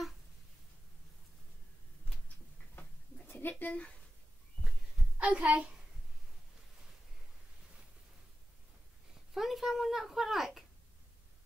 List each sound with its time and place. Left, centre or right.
3.3 s a sound: left
5.2 s a child's voice: centre
9.3 s speech: centre